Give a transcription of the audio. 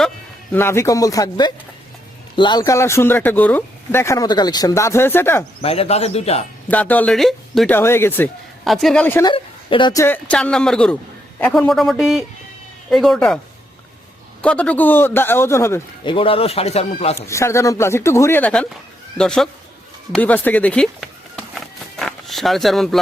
নাভি কম্বল থাকবে, লাল কালার, সুন্দর একটা গরু, দেখার মতো কালেকশন। দাঁত হয়েছে এটা? ভাই, এটা দাঁতে দুইটা। দাঁতে অলরেডি দুইটা হয়ে গেছে। আজকের কালেকশনের এটা হচ্ছে 4 নাম্বার গরু। এখন মোটামুটি এই গরুটা কতটুকু ওজন হবে? এগুলো আরো 4.5 মণ প্লাস আছে। 4.5 প্লাস। একটু ঘুরিয়ে দেখান দর্শক, দুই পাশ থেকে দেখি। 4.5 মণ।